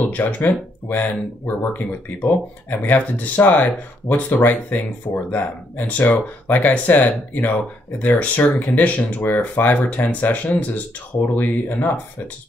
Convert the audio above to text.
Judgment when we're working with people, and we have to decide what's the right thing for them. And so, like I said, there are certain conditions where 5 or 10 sessions is totally enough. It's